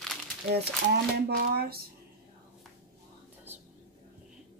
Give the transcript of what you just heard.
It's almond bars.